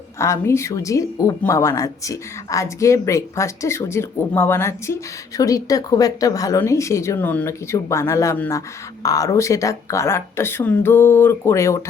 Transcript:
আমি সুজির উপমা বানাচ্ছি। আজকে ব্রেকফাস্টে সুজির উপমা বানাচ্ছি। শরীরটা খুব একটা ভালো নেই, সেই জন্য অন্য কিছু বানালাম না। আরও সেটা কালারটা সুন্দর করে ওঠা।